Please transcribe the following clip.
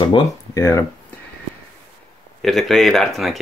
Svarbu ir tikrai vertina.